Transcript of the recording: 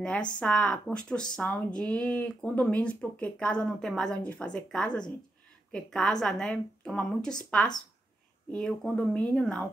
Nessa construção de condomínios, porque casa não tem mais onde fazer casa, gente. Porque casa, né, toma muito espaço. E o condomínio não.